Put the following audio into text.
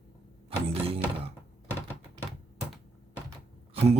반대인가? 한.